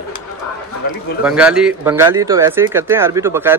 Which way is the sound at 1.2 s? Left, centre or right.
Centre.